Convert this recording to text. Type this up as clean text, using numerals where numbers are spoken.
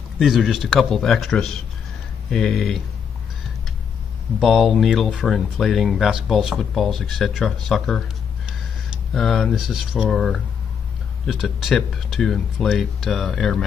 These are just a couple of extras. A ball needle for inflating basketballs, footballs, etc., soccer. And this is for just a tip to inflate air.